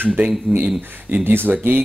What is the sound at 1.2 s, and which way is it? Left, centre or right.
Speech, right.